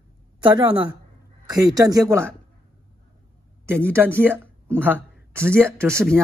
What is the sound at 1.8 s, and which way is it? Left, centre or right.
Speech, centre.